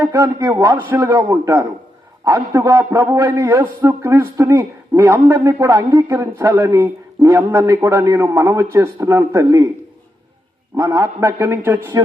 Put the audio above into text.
పరలోకానికి వారసులుగా ఉంటారు. అంతుగా ప్రభువైన యేసు క్రీస్తుని మీ అందరినీ కూడా అంగీకరించాలని మీ అందరినీ కూడా నేను మనవి చేస్తున్నాను తల్లి. మన ఆత్మ ఎక్కడి నుంచి వచ్చి?